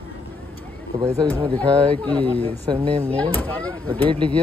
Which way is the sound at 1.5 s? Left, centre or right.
Centre.